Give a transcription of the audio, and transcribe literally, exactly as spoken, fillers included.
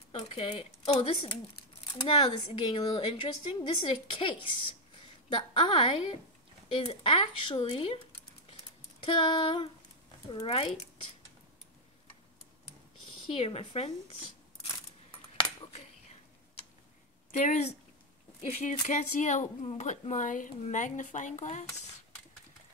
Okay. Oh, this is, now this is getting a little interesting. This is a case. The eye is actually, ta-da, right here, my friends. Okay. There is, if you can't see, I'll put my magnifying glass.